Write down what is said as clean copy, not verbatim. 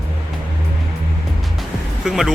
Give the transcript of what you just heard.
เพิ่งมารู้